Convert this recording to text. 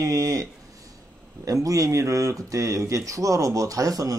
NVMe를 그때 여기에 추가로 뭐 다 했었는데.